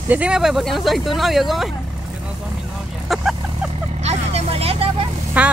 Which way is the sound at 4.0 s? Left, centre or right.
Right.